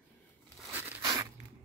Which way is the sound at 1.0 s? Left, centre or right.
Centre.